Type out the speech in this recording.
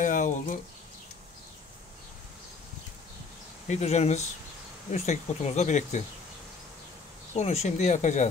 Bayağı oldu. Hidrojenimiz üstteki kutumuzda birikti. Bunu şimdi yakacağız.